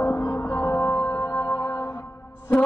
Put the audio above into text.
So.